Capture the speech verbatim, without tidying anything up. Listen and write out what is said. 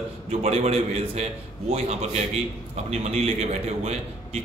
जो बड़े बड़े वेल्स हैं वो यहाँ पर क्या है कि अपनी मनी लेके बैठे हुए हैं कि।